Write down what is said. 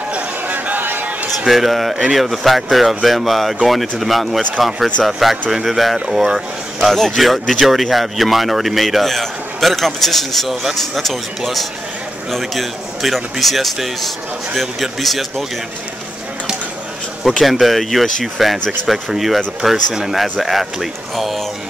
Did any of the factor of them going into the Mountain West Conference factor into that, or did you already have your mind already made up? Yeah, better competition, so that's always a plus. You know, we could play on the BCS stage, be able to get a BCS bowl game. What can the USU fans expect from you as a person and as an athlete?